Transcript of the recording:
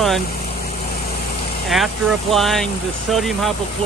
After applying the sodium hypochlorite.